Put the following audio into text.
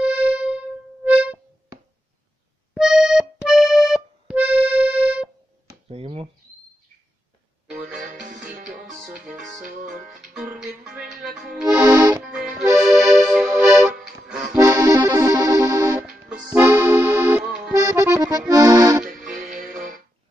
Seguimos. Y yo soy el sol, durmiendo en la cuna de nuestra ilusión. La no solo mi amor, te quiero.